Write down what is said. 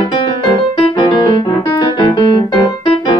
(no speech)